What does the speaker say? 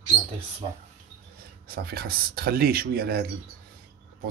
نعطيه الصبع. صافي، خاص تخليه شوية على هاد.